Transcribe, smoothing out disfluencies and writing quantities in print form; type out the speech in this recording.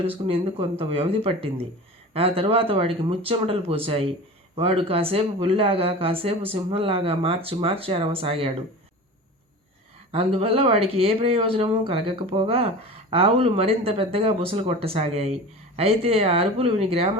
తెలుసుకునేందుకు కొంత వ్యవధి పట్టింది. ఆ తరువాత వాడికి ముచ్చెమటలు పోశాయి. వాడు కాసేపు పులిలాగా, కాసేపు సింహంలాగా మార్చి మార్చి అరవసాగాడు. అందువల్ల వాడికి ఏ ప్రయోజనమూ కలగకపోగా ఆవులు మరింత పెద్దగా బుసలు కొట్టసాగాయి. అయితే ఆ అరుపులు విని గ్రామ.